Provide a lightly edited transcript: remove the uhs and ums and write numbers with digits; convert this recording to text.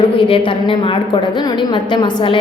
ಇದೇ ಥರನೇ ಮಾಡಿಕೊಡೋದು. ನೋಡಿ, ಮತ್ತೆ ಮಸಾಲೆ.